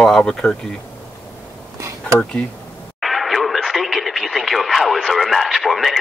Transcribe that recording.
Albuquerque. Kirky. You're mistaken if you think your powers are a match for Mecha.